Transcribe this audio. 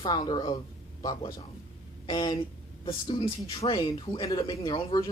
Founder of Baguazhang, and the students he trained who ended up making their own version.